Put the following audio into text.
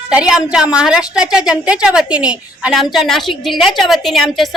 तरी आमच्या महाराष्ट्राच्या जनतेच्या वतीने आणि आमच्या नाशिक जिल्ह्याच्या वतीने आमचे.